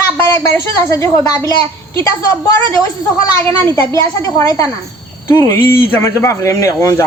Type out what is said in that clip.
আব্বার একবারে সোজা সোজা কইবা বিলে কিতা সব বড় যে ওই সকল লাগে না নিতা বিয়া শাদী করাইতা না। তোর ই আমার বাপ রে এমনি এখন যা।